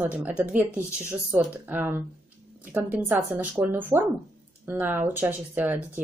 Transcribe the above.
Это 2600 компенсация на школьную форму на учащихся детей.